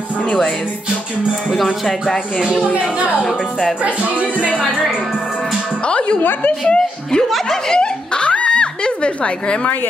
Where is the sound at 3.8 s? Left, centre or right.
Right.